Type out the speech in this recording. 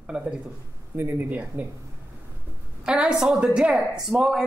Mana tadi tuh? Ini dia, nih. And I saw the dead, small.